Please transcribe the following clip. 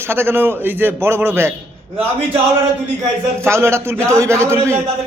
সাথে কেন এই যে বড় বড় ব্যাগ? আমি চাউলাটা তুলি খাই স্যার। চাউলাটা তুলবি তো ওই ব্যাগে তুলবি?